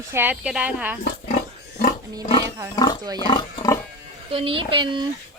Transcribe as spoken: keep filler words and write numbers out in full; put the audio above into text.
แชทก็ได้นะคะ อันนี้แม่เขานะคะตัวใหญ่ ตัวนี้เป็น